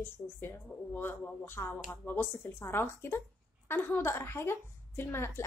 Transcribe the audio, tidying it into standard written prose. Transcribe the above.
وابص في الفراغ كده. أنا هقعد اقرا حاجة في.